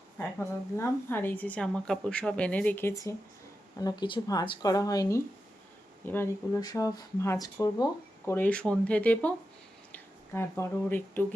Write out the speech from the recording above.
এখন উঠলাম, আর এই যে জামা কাপড় সব এনে রেখেছি, কোনো কিছু ভাঁজ করা হয়নি। এবার এগুলো সব ভাঁজ করব, করে সন্ধে দেব, তারপর ওর একটু।